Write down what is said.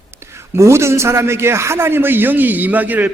모든 사람에게 하나님의 영이 임하기를.